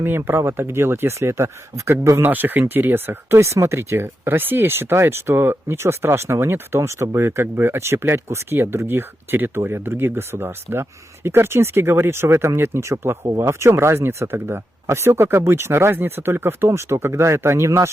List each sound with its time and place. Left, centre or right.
0.0 s speech: right
2.2 s speech: right